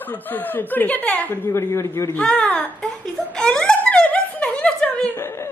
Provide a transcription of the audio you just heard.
കുടിക്കട്ടെ? കുടിക്ക് കുടിക്ക് കുടിക്ക് കുടിക്ക്. ഇതൊക്കെ എല്ലാത്തിനും ഒരു സ്മെല്ല്.